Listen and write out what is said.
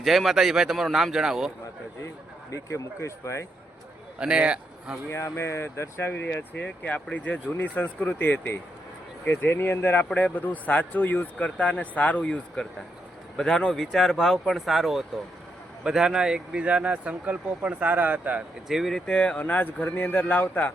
જય માતાજી ભાઈ, તમારું નામ જણાવો. માતાજી, બીકે મુકેશભાઈ. અને અહીંયા અમે દર્શાવી રહ્યા છીએ કે આપણી જે જૂની સંસ્કૃતિ હતી કે જેની અંદર આપણે બધું સાચું યુઝ કરતા અને સારું યુઝ કરતા, બધાનો વિચાર ભાવ પણ સારો હતો, બધાના એકબીજાના સંકલ્પો પણ સારા હતા કે જેવી રીતે અનાજ ઘરની અંદર લાવતા.